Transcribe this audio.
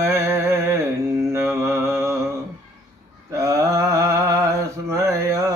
नमः। तस्मै।